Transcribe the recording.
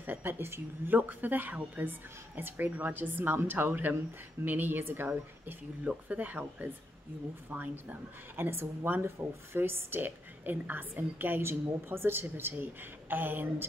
But if you look for the helpers, as Fred Rogers' mum told him many years ago, if you look for the helpers, you will find them. And it's a wonderful first step in us engaging more positivity and